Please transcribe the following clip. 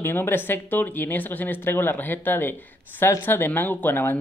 Mi nombre es Héctor y en esta ocasión les traigo la receta de salsa de mango con habanero.